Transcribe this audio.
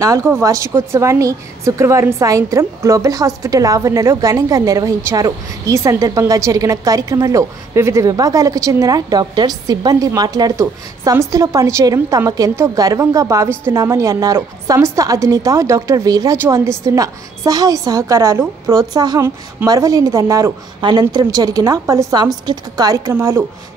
నాలుగవ వార్షికోత్సవాన్ని శుక్రవారం సాయంత్రం గ్లోబల్ హాస్పిటల్ ఆవరణలో ఘనంగా నిర్వహించారు. ఈ సందర్భంగా జరిగిన కార్యక్రమంలో వివిధ విభాగాలకు చెందిన డాక్టర్స్, సిబ్బంది మాట్లాడుతూ సంస్థలో పనిచేయడం తమకెంతో గర్వంగా భావిస్తున్నామని అన్నారు. సంస్థ అధినేత డాక్టర్ వీర్రాజు అందిస్తున్న సహాయ సహకారాలు, ప్రోత్సాహం మరవలేనిదన్నారు. అనంతరం జరిగిన పలు సాంస్కృతిక కార్యక్రమాలు.